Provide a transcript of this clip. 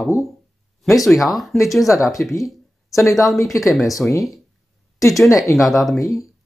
ဘူး။မိတ်ဆွေဟာနှစ်ကျွင်းဆက်တာဖြစ်ပြီးစနေသားသမီးဖြစ်ခဲ့မယ်ဆိုရင်တစ်ကျွင်းနဲ့အင်္ဂါသားသမီး။